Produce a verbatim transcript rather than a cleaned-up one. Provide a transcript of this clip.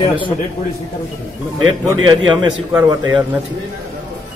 Dead body હજી અમે સ્વીકારવા તૈયાર નથી.